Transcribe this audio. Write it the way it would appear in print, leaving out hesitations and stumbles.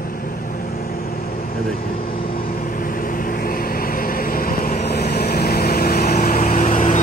ये देखिए।